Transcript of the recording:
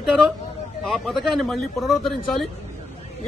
పెట్టారో ఆ పథకాన్ని మళ్లీ పునరుద్ధరించాలి.